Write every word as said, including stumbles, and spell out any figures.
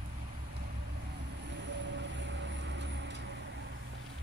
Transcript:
(no speech)